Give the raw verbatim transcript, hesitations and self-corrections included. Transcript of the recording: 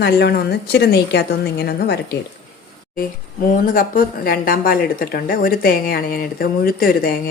നല്ലോണം ഒന്ന് ഇച്ചിരി നെയ്ക്കകത്തൊന്ന് ഇങ്ങനെ ഒന്ന് വരട്ടിയെടുക്കും. മൂന്ന് കപ്പ് രണ്ടാം പാൽ എടുത്തിട്ടുണ്ട്. ഒരു തേങ്ങയാണ് ഞാൻ എടുത്തത്, മുഴുത്ത ഒരു തേങ്ങ.